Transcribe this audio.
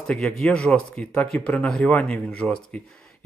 Як є жорсткий, так і при нагріванні він жорсткий.